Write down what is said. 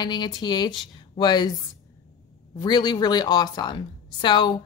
Finding a TH was really, really awesome. So